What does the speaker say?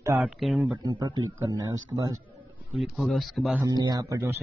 Start के button पर click करना है। उसके बाद क्लिक होगा। उसके बाद हमने यहाँ पर जो।